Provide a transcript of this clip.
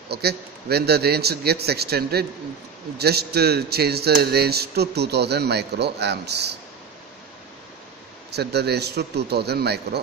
Okay, when the range gets extended, just change the range to 2000 microamps. Set the range to 2000 micro.